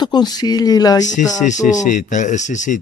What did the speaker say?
Consigli, l'ha aiutato. Sì.